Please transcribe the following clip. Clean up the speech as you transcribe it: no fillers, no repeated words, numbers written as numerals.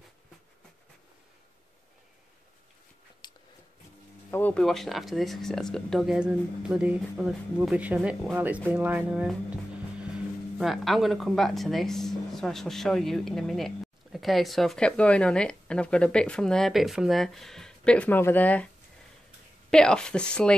I will be washing it after this because it has got dog hairs and bloody other rubbish on it while it's been lying around. Right, I'm going to come back to this, so I shall show you in a minute. Okay, so I've kept going on it, and I've got a bit from there, a bit from there, a bit from over there, bit off the sleeve.